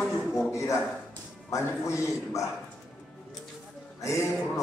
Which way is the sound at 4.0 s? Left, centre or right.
Left.